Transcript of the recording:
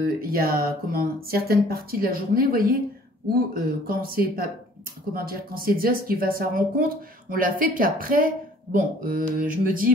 Il y a certaines parties de la journée, vous voyez, où quand c'est pas, comment dire, quand c'est Zeus qui va à sa rencontre, on l'a fait, puis après, bon, je me dis,